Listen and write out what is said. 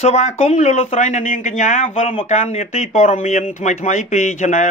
ស្វាគមន៍លោកលោកស្រីអ្នកនាងកញ្ញាវិលមកកាន់នាទីព័ត៌មានថ្មីៗពី Channel។